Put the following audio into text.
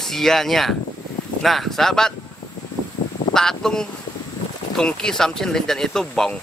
Usianya. Nah, sahabat, tatung tungki 3000 dan itu bong.